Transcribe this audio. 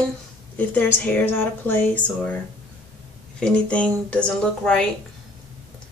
If there's hairs out of place or if anything doesn't look right.